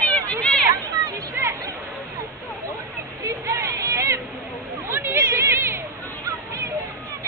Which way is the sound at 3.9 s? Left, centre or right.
Right.